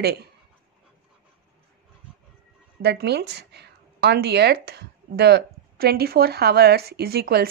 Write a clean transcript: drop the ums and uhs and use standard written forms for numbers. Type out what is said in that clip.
Day. That means on the earth the 24 hours is equals.